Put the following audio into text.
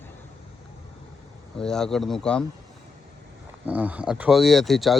હવે આગળનું કામ અઠવાડિયાથી ચાલુ.